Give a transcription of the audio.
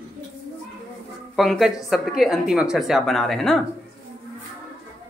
पंकज शब्द के अंतिम अक्षर से आप बना रहे हैं ना।